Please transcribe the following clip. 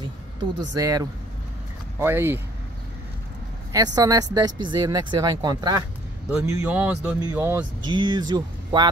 Tudo zero. Olha aí. É só na S10 Piseiro, né, que você vai encontrar. 2011, 2011, diesel,